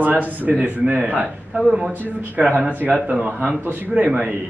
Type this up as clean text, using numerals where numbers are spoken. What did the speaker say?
あってですね、はい、多分望月から話があったのは半年ぐらい前。